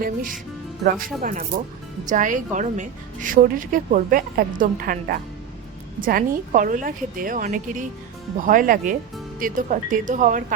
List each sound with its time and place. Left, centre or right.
0.0 s a woman's voice: right